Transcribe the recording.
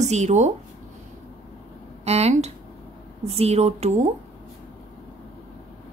0 and 0 2.